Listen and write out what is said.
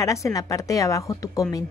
En la parte de abajo tu comentario.